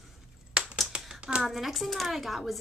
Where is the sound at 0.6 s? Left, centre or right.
Centre.